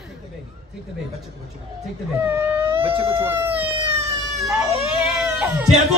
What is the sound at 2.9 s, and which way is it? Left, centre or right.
Speech, right.